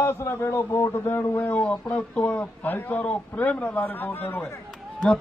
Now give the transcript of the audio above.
रा भेळो वोट देणो है, वो अपणत्व, भाईचारो, प्रेम रा लारे वोट देणो है।